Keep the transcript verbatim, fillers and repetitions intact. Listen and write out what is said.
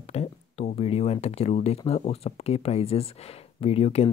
है। तो video and तक ज़रूर देखना और सबके प्राइजेस वीडियो के अंदर।